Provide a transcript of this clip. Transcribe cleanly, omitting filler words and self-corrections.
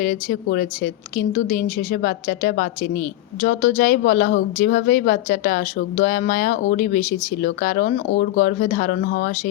পেরেছে করেছে, কিন্তু দিন শেষে বাচ্চাটা বাঁচেনি। যত যাই বলা হোক, যেভাবেই বাচ্চাটা আসুক, দয়া মায়া ওরই বেশি ছিল, কারণ ওর গর্ভে ধারণ হওয়া সেই।